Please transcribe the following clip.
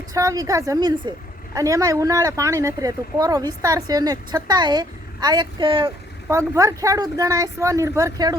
6 વીઘા જમીન છે અને એમાંય ઉનાળે પાણી નથી રહેતું, કોરો વિસ્તાર છે અને છતાંય આ એક પગભર ખેડૂત ગણાય, સ્વનિર્ભર ખેડૂત.